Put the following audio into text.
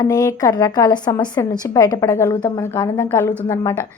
అనేక రకాల సమస్యల నుంచి బయటపడగలుగుతాం, మనకు ఆనందం కలుగుతుందన్నమాట.